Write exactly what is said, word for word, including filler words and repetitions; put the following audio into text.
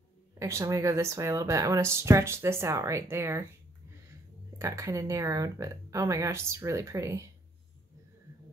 Actually, I'm gonna go this way a little bit. I wanna stretch this out right there. It got kinda narrowed, but oh my gosh, it's really pretty.